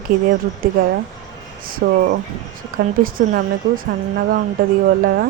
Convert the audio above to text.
ఇదే వృత్తి కదా. సో కనిపిస్తుందా మీకు? సన్నగా ఉంటుంది వల.